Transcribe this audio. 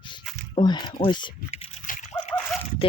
Ой, ось.